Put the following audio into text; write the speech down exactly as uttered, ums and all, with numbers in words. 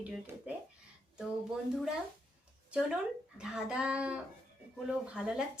ভিডিওটিতে। তো বন্ধুরা, চলুন, ধাঁধাগুলো ভালো লাগছে।